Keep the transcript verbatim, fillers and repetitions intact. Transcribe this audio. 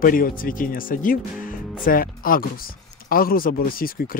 Період цвітіння садів – це агрус. Агрус або російською.